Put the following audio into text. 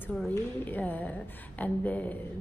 And